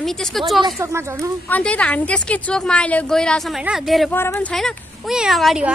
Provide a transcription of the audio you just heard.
हामी त्यसको चोकमा झर्नु। अनि त्यही त हामी त्यसकै चोकमा अहिले गइरहेछौँ होइन, धेरै पर पनि छैन, उहीँ अगाडि हो।